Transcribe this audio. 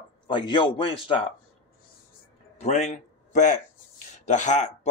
Like, yo, Wingstop, bring back the hot.